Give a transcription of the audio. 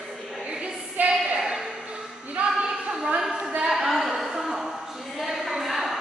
You just stay there. You don't need to run to that end of the tunnel. She's gonna come out.